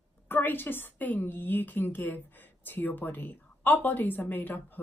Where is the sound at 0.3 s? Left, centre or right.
Left.